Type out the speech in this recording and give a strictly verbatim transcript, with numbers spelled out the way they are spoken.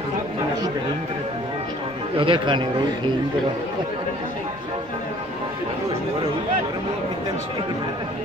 Ja, da kann ich ruhig hindern. Du hast nur mit dem Schirm.